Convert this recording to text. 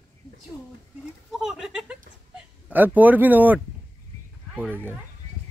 আরে পড়বি না, ওঠ, পড়ে যায়।